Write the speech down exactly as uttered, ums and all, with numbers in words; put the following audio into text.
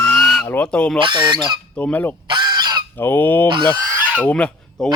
อ่ะรั้วตูมรั้วตูมเลยตูมไหมลูก ตูมเลยตูมเลยตู